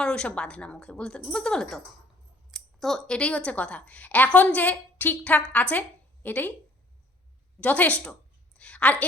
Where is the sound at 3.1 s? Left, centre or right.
Left.